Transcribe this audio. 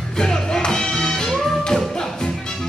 Get up, boy.